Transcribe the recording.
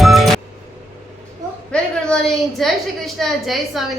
Very good morning, Jay Shri Krishna, Jay Swami.